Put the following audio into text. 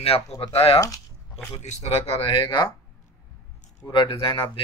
मैंने आपको बताया तो कुछ इस तरह का रहेगा पूरा डिज़ाइन आप देख।